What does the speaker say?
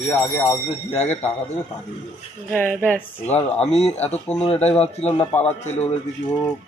যে আগে আসবে, যে আগে টাকা দেবে তাকেই দেবো। হ্যাঁ ব্যাস। এবার আমি এতক্ষণ ধরে এটাই ভাবছিলাম না পাড়ার ছেলে ওদের কিছু হোক।